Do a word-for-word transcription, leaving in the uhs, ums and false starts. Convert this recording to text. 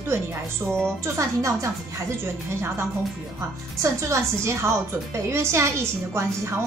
对你来说，就算听到这样子，你还是觉得你很想要当空服员的话，趁这段时间好好准备，因为现在疫情的关系，航空。